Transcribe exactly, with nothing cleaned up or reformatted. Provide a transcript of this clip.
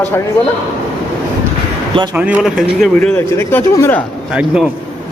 Class হয়নি বলে, class হয়নি বলে ফেসবুকে ভিডিও দেখছে, দেখতে পাচ্ছ বন্ধুরা একদম।